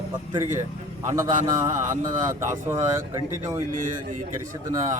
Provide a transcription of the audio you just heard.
ಭಕ್ತರಿಗೆ ಅನ್ನದಾನ, ಅನ್ನದ ದಾಸೋಹ ಕಂಟಿನ್ಯೂ ಇಲ್ಲಿ ಈ ಕೆರೆಸಿದ್ದನ.